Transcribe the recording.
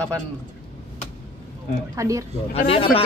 Hadir. Hadir apa?